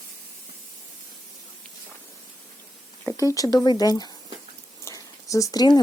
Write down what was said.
Такий чудовий день. Зустрінемо.